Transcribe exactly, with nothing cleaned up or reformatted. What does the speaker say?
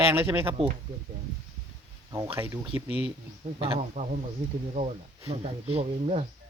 ลงแล้วใช่ไหมครับปู่ เปลี่ยนแปลง เอาใครดูคลิปนี้ เพิ่งฟ้าห้องฟ้าห่มก็คือที่นี่ก็ล่ะนอกจากจะไปบอกเองเด้อ